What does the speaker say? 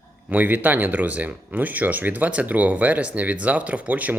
Мої вітання, друзі. Ну що ж, від 22 вересня, від завтра в Польщі.